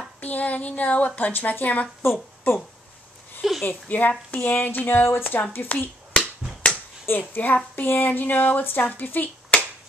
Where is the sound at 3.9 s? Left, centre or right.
Left.